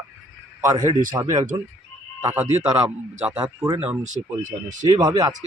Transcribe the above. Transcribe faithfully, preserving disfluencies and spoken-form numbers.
Per head হিসাবে একজন টাকা দিয়ে তারা যাতায়াত করেন এবং সে পরিষেবা নেন। সেইভাবে আজকে।